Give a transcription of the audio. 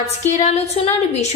আজকের আলোচনার বিষয়।